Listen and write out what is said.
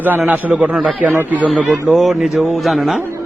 জানে না আসলে ঘটনাটা কেন কি জন্য ঘটলো, নিজেও জানে না।